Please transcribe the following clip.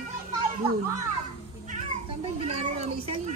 Doon. Saan ba yung dinaanan namin? Isa yung